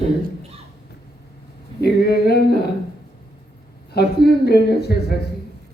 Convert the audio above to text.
इंग्रजांना हाकलून देण्याच्यासाठी.